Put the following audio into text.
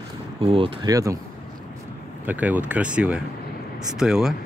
Вот, рядом такая вот красивая стела.